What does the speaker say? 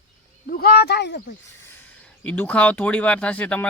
દુખાવો થાય છે ભાઈ. એ દુખાવો થોડી વાર થશે. તમારે.